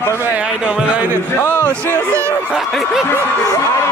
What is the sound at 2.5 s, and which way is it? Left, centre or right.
Snicker, centre.